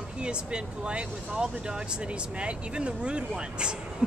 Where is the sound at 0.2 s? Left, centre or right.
Centre.